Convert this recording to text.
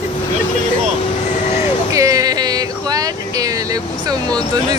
Que Juan le puso un montón de